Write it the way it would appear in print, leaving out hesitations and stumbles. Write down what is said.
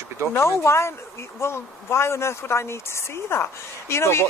No, why? Well, why on earth would I need to see that? You know,